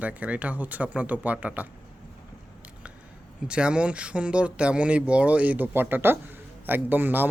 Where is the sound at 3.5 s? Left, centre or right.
Centre.